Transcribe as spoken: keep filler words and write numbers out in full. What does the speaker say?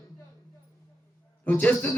నువ్వు చేస్తుంది.